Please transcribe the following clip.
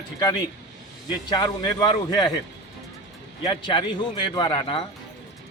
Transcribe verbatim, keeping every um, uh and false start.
ठिकाणी जे चार उमेदवार उभे आहेत, या चारही उमेदवारांना.